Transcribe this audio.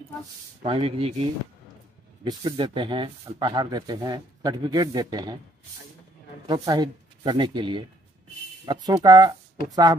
स्वामी जी की बिस्किट देते हैं, अल्पाहार देते हैं, सर्टिफिकेट देते हैं प्रोत्साहित करने के लिए। बच्चों का उत्साह।